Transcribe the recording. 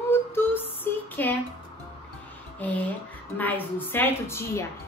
Sequer. É, mas um certo dia,